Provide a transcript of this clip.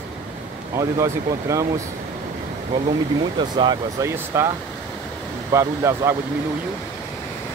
Onde nós encontramos volume de muitas águas. Aí está, o barulho das águas diminuiu.